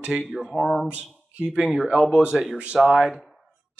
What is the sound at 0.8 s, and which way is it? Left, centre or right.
Speech, right.